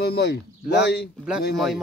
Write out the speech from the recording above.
Moi Moi. Black, Black Moi Moi.